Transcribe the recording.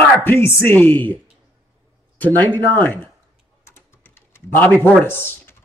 RPC to 99. Bobby Portis.